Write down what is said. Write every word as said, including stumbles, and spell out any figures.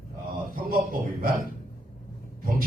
어, 선거법 위반, 정치.